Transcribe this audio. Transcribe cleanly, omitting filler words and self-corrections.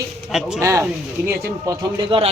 আচ্ছা। হ্যাঁ, তিনি আছেন প্রথম লেবার।